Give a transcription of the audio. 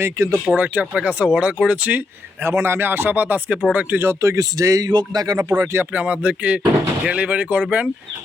কিন্তু প্রোডাক্টটি আপনার কাছে অর্ডার করেছি এবং আমি আশাবাদ আজকে প্রোডাক্টটি যতই কিছু যেই হোক না কেন প্রোডাক্টটি আপনি আমাদেরকে ডেলিভারি করবেন।